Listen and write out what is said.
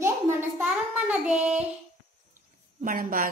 మన స్థానం మనదే. మనం బాగా.